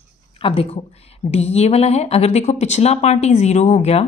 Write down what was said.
अब देखो, डी ये वाला है, अगर देखो पिछला पार्ट ही जीरो हो गया।